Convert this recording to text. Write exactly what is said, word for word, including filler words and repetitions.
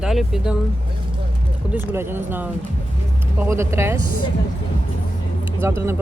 Далі підемо кудись гуляти, я не знаю. Погода треш. Завтра.